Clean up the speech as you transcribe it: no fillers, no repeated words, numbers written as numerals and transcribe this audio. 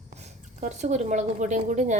കുറച്ച് കുരുമുളക് പൊടിയും കൂടി ഞാൻ